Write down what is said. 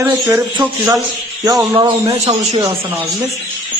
Emek verip çok güzel yavrular almaya çalışıyor Hasan abimiz.